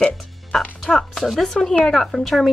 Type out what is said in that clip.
Fit up top. So this one here I got from Charming.